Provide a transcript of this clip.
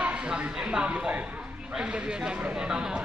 Can give you a jacket.